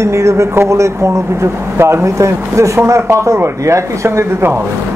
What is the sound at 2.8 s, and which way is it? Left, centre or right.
Speech, right.